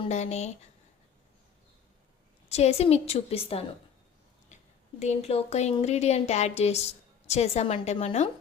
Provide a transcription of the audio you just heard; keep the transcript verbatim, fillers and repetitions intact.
చేసి మీకు చూపిస్తాను. దీంట్లో ఒక ఇంగ్రీడియంట్ యాడ్ చేసి చేసామంటే మనం.